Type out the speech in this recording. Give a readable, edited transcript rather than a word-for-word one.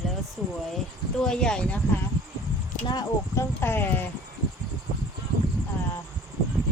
แล้วสวยตัวใหญ่นะคะ หน้าอกตั้งแต่